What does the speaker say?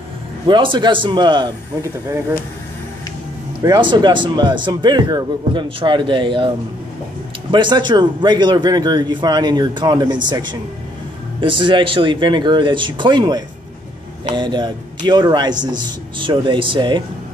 We also got some, let me get the vinegar. We also got some vinegar we're going to try today. But it's not your regular vinegar you find in your condiment section. This is actually vinegar that you clean with and deodorizes, so they say.